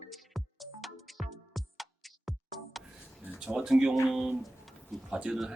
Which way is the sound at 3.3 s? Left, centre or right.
Centre.